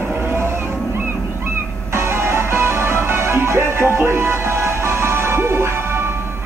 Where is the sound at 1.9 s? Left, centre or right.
Right.